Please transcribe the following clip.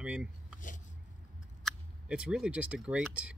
I mean, it's really just a great,